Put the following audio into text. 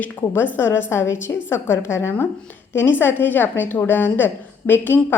ખૂબ જ સરસ આવે છે શક્કરપારામાં. તેની સાથે જ આપણે થોડા અંદર બેકિંગ